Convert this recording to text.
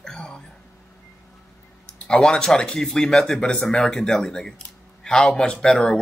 Oh, yeah. I want to try the Keith Lee method, but it's American Deli, nigga. How much better or